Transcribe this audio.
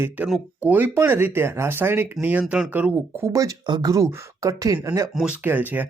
તેનું કોઈ પણ રીતે રાસાયણિક નિયંત્રણ કરવું ખૂબ જ અઘરું, કઠિન અને મુશ્કેલ છે.